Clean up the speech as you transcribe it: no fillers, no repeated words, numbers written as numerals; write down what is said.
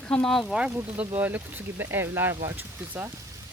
Kanal var. Burada da böyle kutu gibi evler var. Çok güzel.